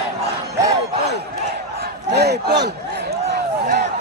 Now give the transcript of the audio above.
Nepal.